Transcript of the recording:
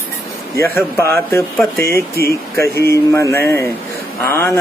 यह बात पते की कही मने, आन।